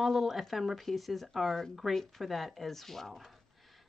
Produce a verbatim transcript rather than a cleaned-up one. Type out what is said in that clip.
Little ephemera pieces are great for that as well.